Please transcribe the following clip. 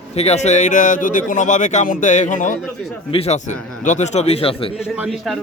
ঠিক আছে, এটা যদি কোনোভাবে কামড় দেয়, এখনো বিষ আছে, যথেষ্ট বিষ আছে।